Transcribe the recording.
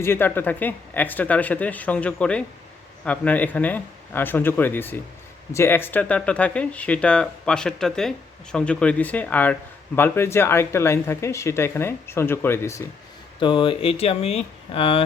যে তারটা থাকে এক্সট্রা তারের সাথে সংযোগ করে আপনার এখানে সংযোগ করে দিয়েছি। যে এক্সট্রা তারটা থাকে সেটা পাশেরটাতে সংযোগ করে দিয়েছি, আর বাল্বের যে আরেকটা লাইন থাকে সেটা এখানে সংযোগ করে দিয়েছি। তো এইটি আমি।